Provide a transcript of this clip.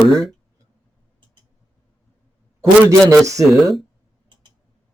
Goal DNS.